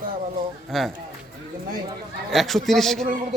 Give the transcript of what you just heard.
ভালো। হ্যাঁ, 130।